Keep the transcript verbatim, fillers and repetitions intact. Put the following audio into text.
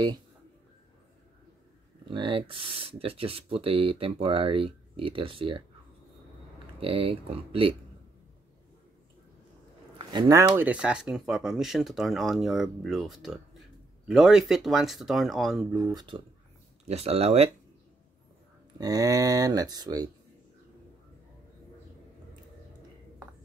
Next, just, just put a temporary details here. Okay, complete. And now it is asking for permission to turn on your Bluetooth. GloryFit wants to turn on Bluetooth. Just allow it. And let's wait.